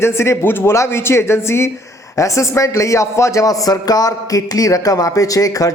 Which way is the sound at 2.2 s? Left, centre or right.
Left.